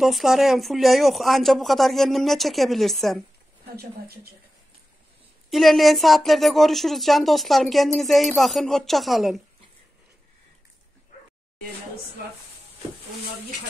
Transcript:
Dostlarım, fulya yok. Anca bu kadar kendimle çekebilirsem. Parça parça çek. İlerleyen saatlerde görüşürüz can dostlarım. Kendinize iyi bakın. Hoşça kalın. Yerine ıslat. Onları yıka.